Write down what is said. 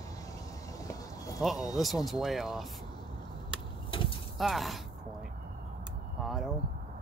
Uh-oh, this one's way off. Ah, point. Auto.